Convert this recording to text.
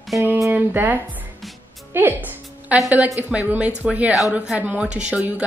And that's it. I feel like if my roommates were here, I would have had more to show you guys.